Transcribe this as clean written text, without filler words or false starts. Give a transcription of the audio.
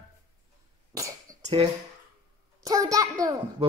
T. Pterodactyl.